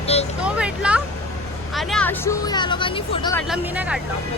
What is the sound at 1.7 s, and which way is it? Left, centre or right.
Speech, centre.